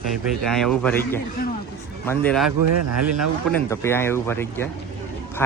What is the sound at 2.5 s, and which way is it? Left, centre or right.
Speech, right.